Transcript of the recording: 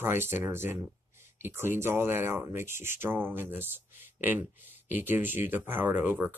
Price enters in. He cleans all that out and makes you strong in this, and he gives you the power to overcome.